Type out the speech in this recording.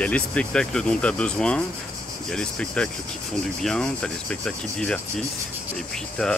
Il y a les spectacles dont tu as besoin, il y a les spectacles qui te font du bien, tu as les spectacles qui te divertissent, et puis tu as